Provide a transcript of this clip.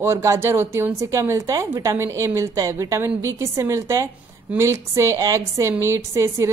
और गाजर होती है, उनसे क्या मिलता है? विटामिन ए मिलता है। विटामिन बी किससे मिलता है? मिल्क से, एग से, मीट से,